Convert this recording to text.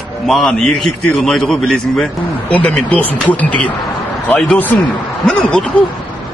Маған еркектер ұнайды ғой, білесің бе? Онда мен досым көтін тігемін. Қай досың? Міне, отыр ғой.